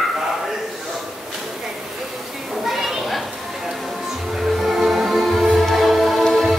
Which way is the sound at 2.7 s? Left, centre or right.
Centre.